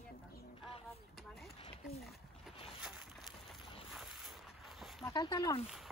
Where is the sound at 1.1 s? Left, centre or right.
Centre.